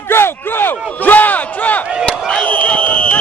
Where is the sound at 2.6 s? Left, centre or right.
Left.